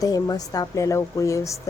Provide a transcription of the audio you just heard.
हे मस्त आपल्याला उकळी येऊस.